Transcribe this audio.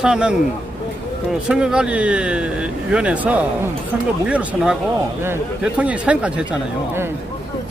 는 그 선거관리위원회에서 선거 무효를 선언하고 대통령이 사임까지 했잖아요. 네.